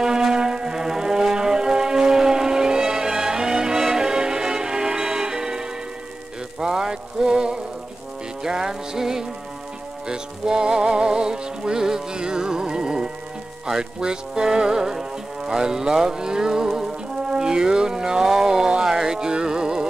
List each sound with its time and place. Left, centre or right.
0.0 s music: centre